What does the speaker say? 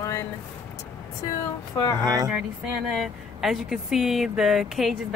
1, 2 for our Dirty Santa. As you can see, the cage is